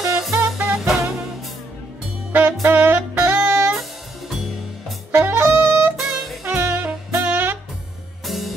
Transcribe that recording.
(no speech)